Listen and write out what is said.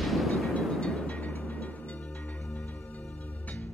(no speech)